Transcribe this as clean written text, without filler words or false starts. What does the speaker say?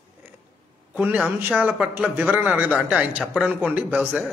కొన్ని అంశాల పట్ల వివరణ అడగదా అంటే ఆయన చెప్పడనుకోండి బహుశా.